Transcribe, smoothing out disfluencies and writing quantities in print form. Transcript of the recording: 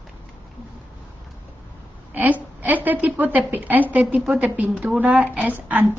Este tipo de pintura es.